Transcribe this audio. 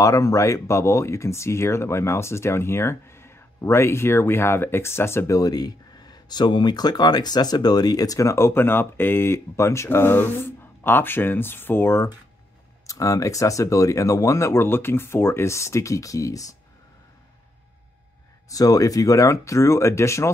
Bottom right bubble, you can see here that my mouse is down here. Right here we have accessibility. So when we click on accessibility, it's going to open up a bunch of options for accessibility. And the one that we're looking for is sticky keys. So if you go down through additional